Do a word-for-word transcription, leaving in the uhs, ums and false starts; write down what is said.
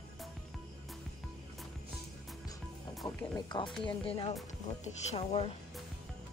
I'll go get my coffee and then I'll go take shower.